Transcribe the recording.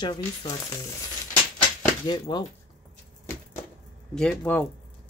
Your resources. Get woke. Get woke.